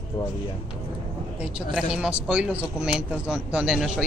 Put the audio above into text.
Todavía. De hecho, trajimos hoy los documentos donde nuestro